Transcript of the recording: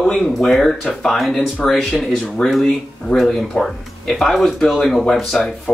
Knowing where to find inspiration is really, really important. If I was building a website